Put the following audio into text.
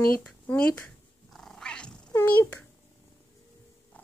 Meep, meep, meep.